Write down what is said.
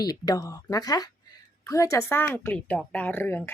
ลีบดอกนะคะ เพื่อจะสร้างกลีบดอกดาวเรือง